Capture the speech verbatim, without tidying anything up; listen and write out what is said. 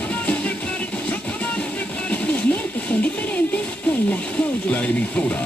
Tus martes son diferentes con La Joya. La emisora.